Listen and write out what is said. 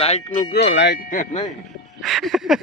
Like નું કયો, like નહીં.